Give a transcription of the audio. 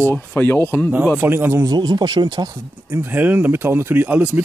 Verjauchen. Na, vor allem an so einem super schönen Tag im Hellen, damit ihr auch natürlich alles mit.